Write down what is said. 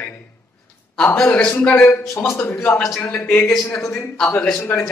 আপনার রেশন কার্ডের সমস্ত ভিডিও আমার চ্যানেলে পেয়ে গেছেন এতদিন। আপনার রেশন কার্ডে।